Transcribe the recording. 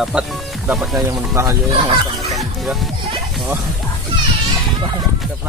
Dapatnya yang mentah aja, yang asam-asam gitu ya. Oh.